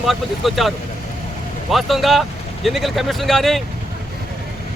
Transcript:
మార్పులు తీసుకొచ్చారు. వాస్తవంగా ఎన్నికల కమిషన్ కానీ